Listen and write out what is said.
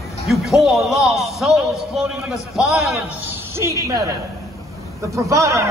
You poor lost souls floating on this pile of sheet metal. The provider.